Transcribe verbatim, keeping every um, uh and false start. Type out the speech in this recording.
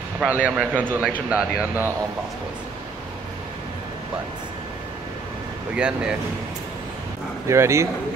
Apparently Americans don't like Trinidadian uh, um, passports. But we're getting there. You ready?